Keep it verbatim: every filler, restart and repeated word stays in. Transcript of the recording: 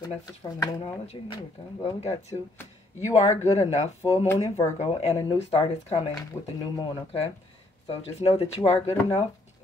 The message from the Moonology. Here we go. Well, we got two. You are good enough. Full moon in Virgo, and a new start is coming with the new moon, okay? So just know that you are good enough.